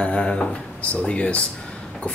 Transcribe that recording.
So you guys go.